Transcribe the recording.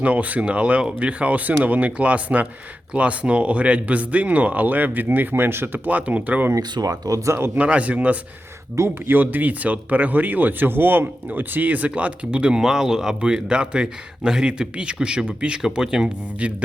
Осина, але вільха, осина, вони класно, класно горять бездимно, але від них менше тепла, тому треба міксувати. От наразі в нас дуб, і от дивіться, от перегоріло, оцієї закладки буде мало, аби дати нагріти пічку, щоб пічка потім віддала.